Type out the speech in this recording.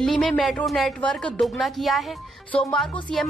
दिल्ली में metro network दोगुना किया है। सोमवार को सीएम